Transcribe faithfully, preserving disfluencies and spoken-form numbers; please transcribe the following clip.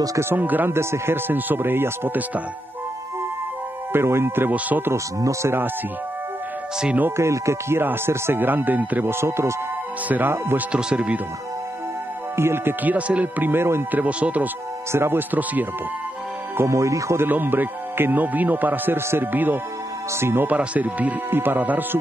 Los que son grandes ejercen sobre ellas potestad. Pero entre vosotros no será así, sino que el que quiera hacerse grande entre vosotros será vuestro servidor. Y el que quiera ser el primero entre vosotros será vuestro siervo, como el Hijo del Hombre, que no vino para ser servido, sino para servir y para dar su